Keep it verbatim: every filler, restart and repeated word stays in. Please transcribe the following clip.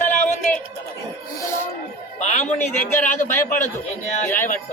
ఉంది పాము నీ దగ్గర రాదు, భయపడదు. ఈ రాయి పట్టుకో.